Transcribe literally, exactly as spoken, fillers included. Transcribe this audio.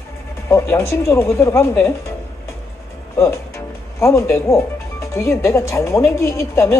어, 양심적으로 그대로 가면 돼. 어, 가면 되고, 그게 내가 잘못한 게 있다면.